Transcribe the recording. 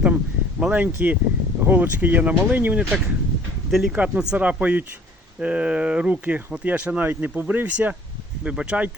Там маленькі голочки є на малині, вони так делікатно царапають руки. От я ще навіть не побрився, вибачайте.